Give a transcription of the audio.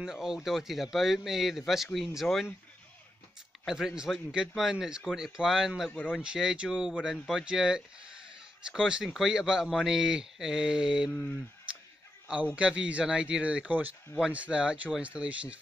All dotted about me, the visqueen's on. Everything's looking good, man. It's going to plan, like we're on schedule, we're in budget. It's costing quite a bit of money. I'll give you an idea of the cost once the actual installation's